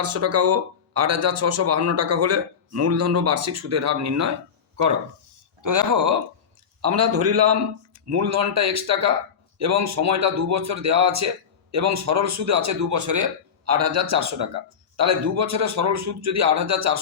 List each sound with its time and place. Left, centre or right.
0.0 s speech: right
5.6 s speech: right